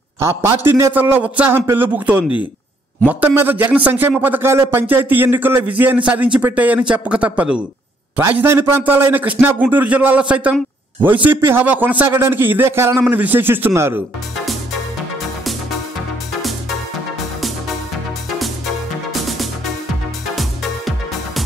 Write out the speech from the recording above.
ఆ పార్టీ నేతల్లో ఉత్సాహం పెల్లుబుకుతోంది. మొత్తం మీద జగన్ సంక్షేమ పథకాలే పంచాయతీ ఎన్నికల్లో విజయాన్ని సాధించి పెట్టాయని చెప్పక తప్పదు. రాజధాని ప్రాంతాలైన కృష్ణా, గుంటూరు జిల్లాల్లో సైతం వైసీపీ హవా కొనసాగడానికి ఇదే కారణమని విశ్లేషిస్తున్నారు.